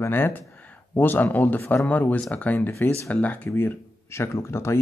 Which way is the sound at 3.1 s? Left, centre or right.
Left.